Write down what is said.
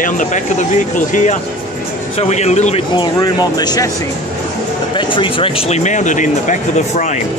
Down the back of the vehicle here, so we get a little bit more room on the chassis. The batteries are actually mounted in the back of the frame.